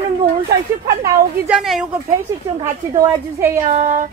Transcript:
뭐 우선 식판 나오기 전에 요거 배식 좀 같이 도와주세요.